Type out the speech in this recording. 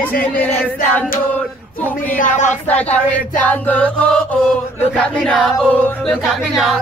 Treat me less than gold. Put me in a box like a rectangle. Oh, oh, look at me now, oh, look at me now.